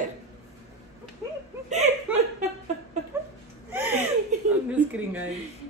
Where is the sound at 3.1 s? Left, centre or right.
Centre.